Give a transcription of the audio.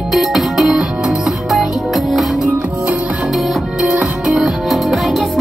Super 이끌림. Like it's.